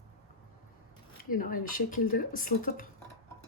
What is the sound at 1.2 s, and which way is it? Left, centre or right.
Speech, centre.